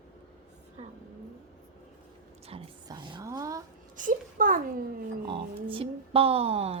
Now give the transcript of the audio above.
3. 잘했어요. 10번. 10번.